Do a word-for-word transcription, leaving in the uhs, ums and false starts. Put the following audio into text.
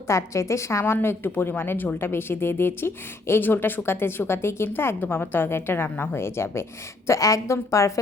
তার চাইতে সামান্য একটু পরিমাণে ঝোলটা বেশি দিয়ে দিয়েছি। এই ঝোলটা শুকাতে শুকাতেই কিন্তু একদম আমার তরকারিটা রান্না হয়ে যাবে। তো একদম পারফেক্ট।